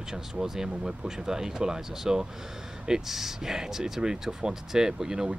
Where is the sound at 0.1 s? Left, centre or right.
Centre.